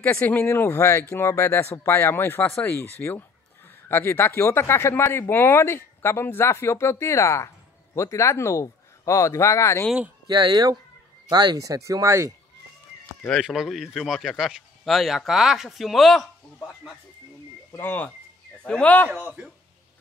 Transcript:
Que esses meninos velhos que não obedecem o pai e a mãe faça isso, viu? Aqui, tá aqui outra caixa de maribonde. Acabamos de desafiou pra eu tirar. Vou tirar de novo. Ó, devagarinho, que é eu. Vai, Vicente, filma aí. Peraí, deixa eu logo filmar aqui a caixa. Aí, a caixa, filmou? Por baixo, mais o filme. Pronto. Essa filmou? É maior, viu?